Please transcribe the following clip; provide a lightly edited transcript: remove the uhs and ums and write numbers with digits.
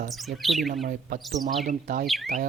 எப்படி நம்மை 10 மாதம் தாய்.